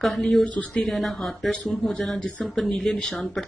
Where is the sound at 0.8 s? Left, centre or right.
Centre.